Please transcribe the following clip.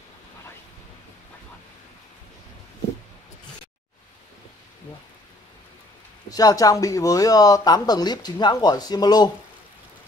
Xe trang bị với 8 tầng líp chính hãng của Shimano.